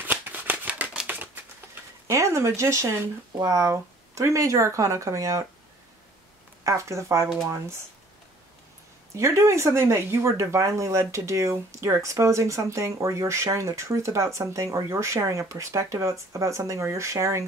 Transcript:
And the Magician. Wow. Three major arcana coming out after the Five of Wands. You're doing something that you were divinely led to do. You're exposing something, or you're sharing the truth about something, or you're sharing a perspective about something, or you're sharing